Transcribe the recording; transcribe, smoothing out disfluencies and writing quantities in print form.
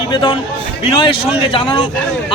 নিবেদন বিনয়ের সঙ্গে জানানো।